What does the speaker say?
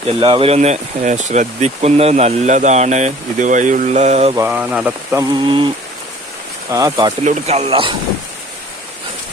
എല്ലാവരും ഒന്ന് ശ്രദ്ധിക്കുന്നത് നല്ലതാണ്. ഇതുവഴിയുള്ള നടത്തം ആ കാട്ടിലെടുക്കല്ല.